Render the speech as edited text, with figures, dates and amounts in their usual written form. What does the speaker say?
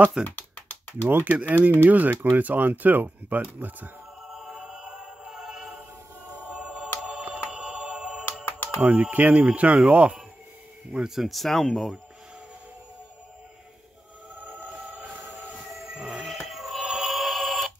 Nothing. You won't get any music when it's on too, but let's. Oh, and you can't even turn it off when it's in sound mode.